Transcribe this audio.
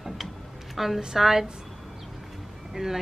On the sides and like.